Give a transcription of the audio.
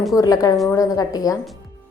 നമുക്ക് ഉരുളക്കിഴങ്ങും കൂടെ ഒന്ന് കട്ട് ചെയ്യാം.